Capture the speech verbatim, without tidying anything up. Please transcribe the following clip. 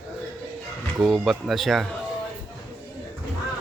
Gubat na siya.